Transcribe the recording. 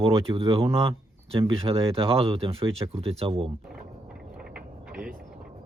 Оборотів двигуна. Чим більше даєте газу, тим швидше крутиться ВОМ. Есть.